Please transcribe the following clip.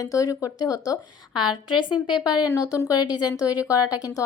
তৈরি করতে হতো। আর ট্রেসিং পেপারে নতুন করে ডিজাইন তৈরি করাটা কিন্তু।